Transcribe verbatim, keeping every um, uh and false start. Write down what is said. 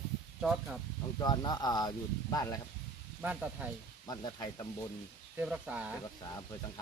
จอร์ดครับ น้องจอนเนาะอ่าอยู่บ้านอะไรครับ บ้านตาไทย บ้านตะไทยตำบล เทพรักษา เทพรักษาอำเภอสังข